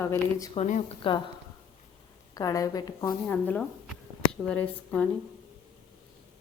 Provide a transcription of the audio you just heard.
వెలిగించుకొని ఒక కడాయి పెట్టుకొని అందులో షుగర్ వేసుకొని.